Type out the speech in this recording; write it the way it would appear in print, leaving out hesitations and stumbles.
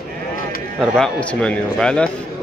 84، 4000.